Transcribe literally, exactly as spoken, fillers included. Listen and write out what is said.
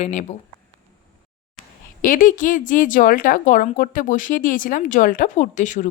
নেব। এদিকে যে জলটা গরম করতে বসিয়ে দিয়েছিলাম, জলটা ফুটতে শুরু।